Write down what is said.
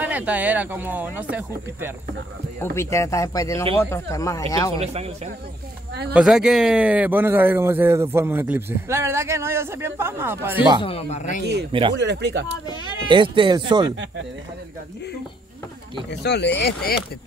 Planeta era como, no sé, Júpiter. Júpiter está después de nosotros, está más allá. El sol está en el centro. O sea que vos no sabés cómo se forma un eclipse. La verdad que no, yo soy bien pasmado para eso. Va. Mira. Julio le explica. Este es el sol. El sol, este.